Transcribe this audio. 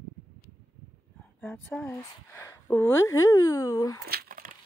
Not bad size. Woohoo!